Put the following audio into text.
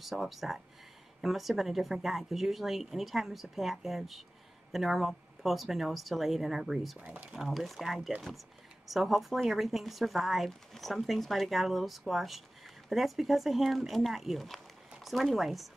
So upset. It must have been a different guy, because usually anytime there's a package, the normal postman knows to lay it in our breezeway. Well, this guy didn't. So hopefully everything survived. Some things might have got a little squashed, but that's because of him and not you. So anyways,